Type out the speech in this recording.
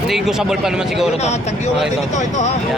Negotiable pa naman siguro to. Ito, ito ha.